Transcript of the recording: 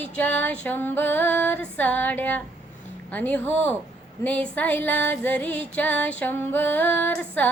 100 साड्या आणि हो नेसायला जरीच्या 100.